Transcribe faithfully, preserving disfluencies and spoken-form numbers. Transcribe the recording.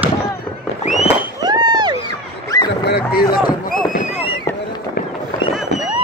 Afuera aquí, la chamaca.